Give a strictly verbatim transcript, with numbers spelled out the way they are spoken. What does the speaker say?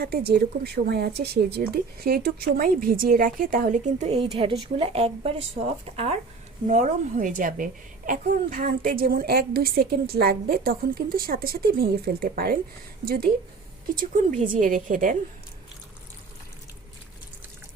হাতে যেরকম সময় আছে সে যদি সেইটুক সময় ভিজিয়ে রাখে, তাহলে কিন্তু এই ঢেঁড়সগুলো একবারে সফট আর নরম হয়ে যাবে। এখন ভাঙতে যেমন এক দুই সেকেন্ড লাগবে, তখন কিন্তু সাথে সাথে ভেঙে ফেলতে পারেন যদি কিছুক্ষণ ভিজিয়ে রেখে দেন।